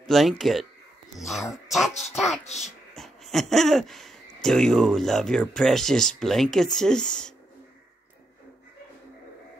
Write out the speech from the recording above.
Blanket? No touch, touch. Do you love your precious blanketses?